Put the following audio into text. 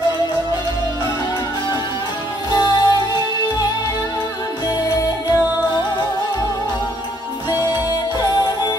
Nay em về đâu, về thế.